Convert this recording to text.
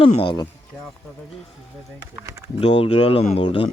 Mı oğlum? İki haftada bir sizde denk geliyor. Dolduralım buradan.